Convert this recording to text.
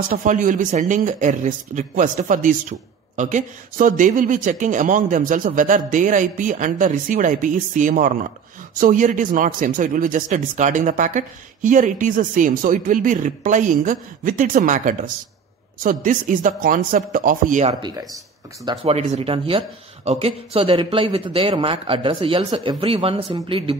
First of all, you will be sending a request for these two. Okay, so they will be checking among themselves whether their IP and the received IP is same or not. So here it is not same, so it will be just discarding the packet. Here it is the same, so it will be replying with its MAC address. So this is the concept of ARP, guys. Okay, so that's what it is written here. Okay, so they reply with their MAC address, else everyone simply